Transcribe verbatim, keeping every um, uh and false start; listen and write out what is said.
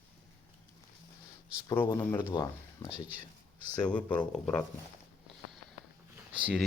Спроба номер два. Значить, все випоров обратно. Всі.